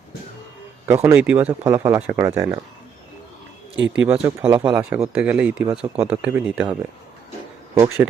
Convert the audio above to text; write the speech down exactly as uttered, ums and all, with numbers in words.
কখনো ইতিবাচক ফলাফল আশা করা যায় না। ইতিবাচক ফলাফল আশা করতে গেলে ইতিবাচক পদক্ষেপই নিতে হবে, হোক সেটা।